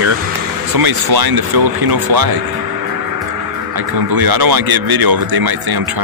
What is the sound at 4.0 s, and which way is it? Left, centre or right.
Speech, right.